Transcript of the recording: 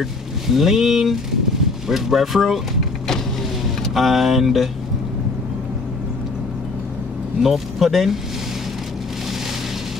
Lean with breadfruit and no pudding.